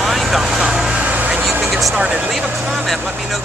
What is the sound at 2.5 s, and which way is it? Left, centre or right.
Speech, centre.